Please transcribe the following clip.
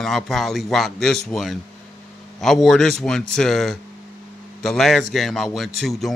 I'll probably rock this one. I wore this one to the last game I went to.